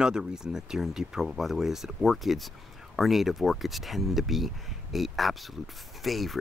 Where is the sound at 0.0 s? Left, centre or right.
Centre.